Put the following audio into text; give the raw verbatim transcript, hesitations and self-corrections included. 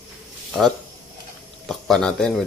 At takpan natin with